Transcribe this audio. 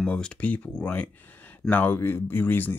Most people, right? Now, he reason.